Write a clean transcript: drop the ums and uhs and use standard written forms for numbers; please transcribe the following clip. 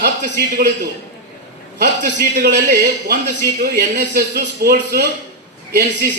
10 ಸೀಟ್ಗಳಿದ್ವು. 10 ಸೀಟುಗಳಲ್ಲಿ ಒಂದು seat NSS, sports, NCC.